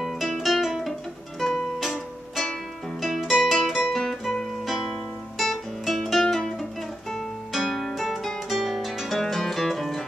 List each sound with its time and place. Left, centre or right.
0.0 s music: centre
3.9 s guitar: centre
4.6 s music: centre
5.4 s guitar: centre
6.2 s music: centre
7.1 s music: centre